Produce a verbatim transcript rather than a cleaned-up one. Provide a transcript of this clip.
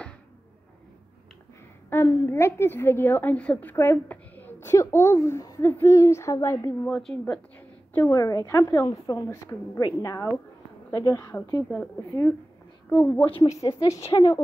Um, like this video and subscribe to all the videos have I been watching, but don't worry, I can't put it on the front of the screen right now because I don't know how to, but if you go and watch my sister's channel.